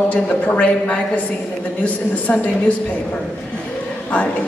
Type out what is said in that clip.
In the Parade magazine, in the Sunday newspaper.